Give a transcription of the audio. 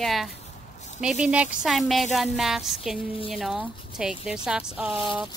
Yeah. Maybe next time Meadow and Max can, you know, take their socks off.